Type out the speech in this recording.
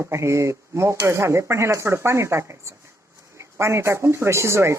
हे मोकळं झाले, पण ह्याला थोडं पाणी टाकायचं. पाणी टाकून थोडं शिजवायचं.